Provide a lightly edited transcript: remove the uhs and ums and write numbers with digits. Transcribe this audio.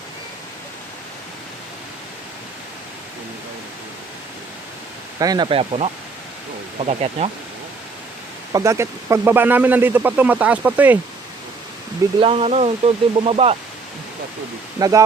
Kanina pa yan puno? Pag-akyat nyo? Pag-akyat, pagbaba namin nandito pa to, mataas pa to eh. Biglang ano, unti-unti bumaba. Sa tubig.